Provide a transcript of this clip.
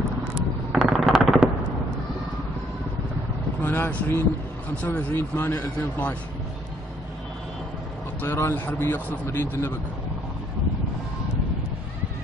28 25/8/2012 الطيران الحربي يقصف مدينة النبك.